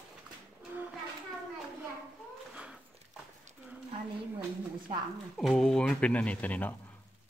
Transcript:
อันนี้เหมือนหูช้างเลย โอ้ มันเป็นอันนี้ตัวนี้เนาะ